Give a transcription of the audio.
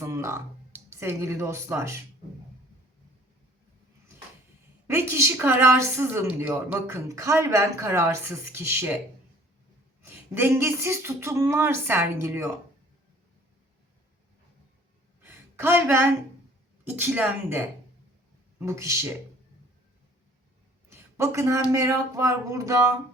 Sevgili dostlar. Ve kişi kararsızım diyor. Bakın, kalben kararsız kişi. Dengesiz tutumlar sergiliyor. Kalben ikilemde bu kişi. Bakın, hem merak var burada.